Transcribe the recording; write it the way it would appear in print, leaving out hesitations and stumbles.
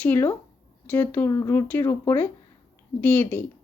ছিল যেহেতু রুটির উপরে দিয়ে দিই।